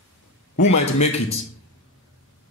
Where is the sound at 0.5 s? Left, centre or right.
Centre.